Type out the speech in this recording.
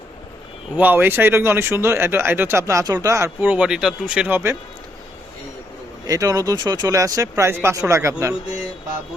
Wow, এই শাড়িটা কিন্তু অনেক সুন্দর। এটা হচ্ছে আপনার আঁচলটা, আর পুরো বডিটা টু শেড হবে। এটাও নতুন চলে আসে, প্রাইস 500 টাকা আপনার। হলুদে বা।